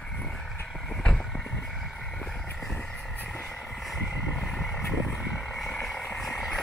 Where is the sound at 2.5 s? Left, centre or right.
Centre.